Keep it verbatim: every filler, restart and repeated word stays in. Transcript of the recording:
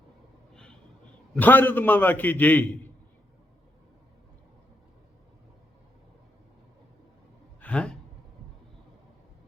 Bharat Mata Ki Jai. ഏ?